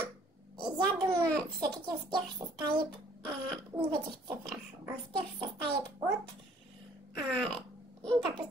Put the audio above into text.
Я думаю, все-таки успех состоит не в этих цифрах, а успех состоит от, ну, допустим,